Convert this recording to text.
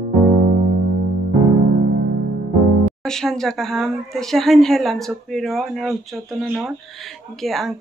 Sanja kaham teisa haino hai lamsok phiro norok jotono no. Hinkhe ang.